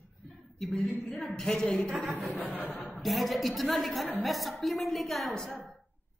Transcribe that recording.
ये building P रहे ना, ढह जाएगी थोड़ी, ढह जाए, इतना लिखा है ना। मैं सप्लीमेंट लेके आया हूं सर।